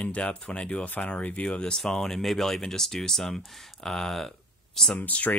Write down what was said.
In depth when I do a final review of this phone, and maybe I'll even just do some straight